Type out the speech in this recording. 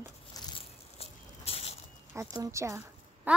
Atunci.